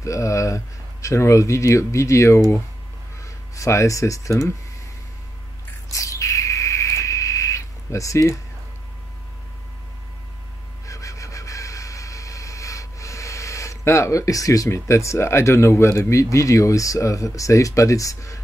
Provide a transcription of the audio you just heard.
General video file system. Let's see. Excuse me, that's I don't know where the video is saved, but it's